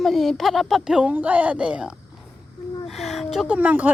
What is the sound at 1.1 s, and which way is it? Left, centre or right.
Speech, right.